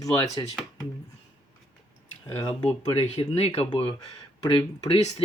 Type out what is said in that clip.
20 або перехідник, або пристрій.